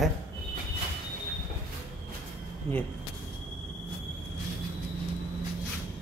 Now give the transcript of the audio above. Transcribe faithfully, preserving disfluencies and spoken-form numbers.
है ये।